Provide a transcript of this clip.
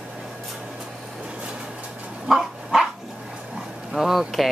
Okay.